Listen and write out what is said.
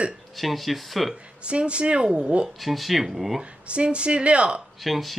星期四，星期五，星期五，星期六，星期。